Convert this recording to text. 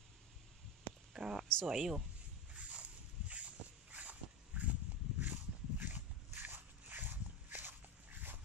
ก็สวยอยู่